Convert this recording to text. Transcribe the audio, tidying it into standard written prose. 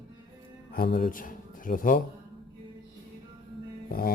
바늘을 들어서.